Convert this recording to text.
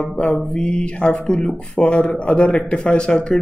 We have to look for other rectifier circuit.